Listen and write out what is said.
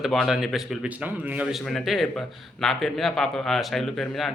బాగుంటుందని చెప్పేసి పిలిపించినాం. ఇంకో విషయం ఏంటంటే నా పేరు మీద, పాప శైలు పేరు మీద.